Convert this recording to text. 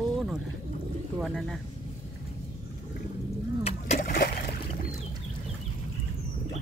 นู่นน่ะ ตัวนั้นนะ